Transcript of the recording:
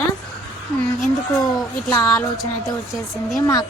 ఎందుకు ఇట్లా ఆలోచన అయితే వచ్చేసింది మాకు.